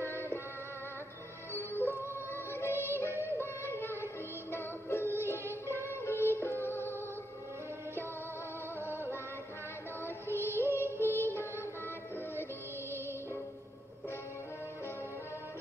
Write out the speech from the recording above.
五人囃子の笛太鼓、今日は楽しいひな祭り。